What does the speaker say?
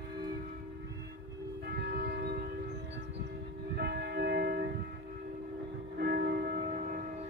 (no speech)